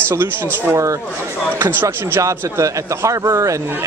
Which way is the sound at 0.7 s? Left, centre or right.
Right.